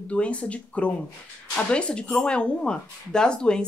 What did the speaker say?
Doença de Crohn. A doença de Crohn é uma das doenças.